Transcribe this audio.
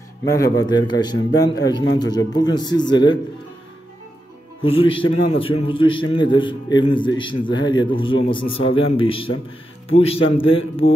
Merhaba değerli kardeşlerim, ben Ercüment Hoca. Bugün sizlere huzur işlemini anlatıyorum. Huzur işlemi nedir? Evinizde, işinizde, her yerde huzur olmasını sağlayan bir işlem. Bu işlemde bu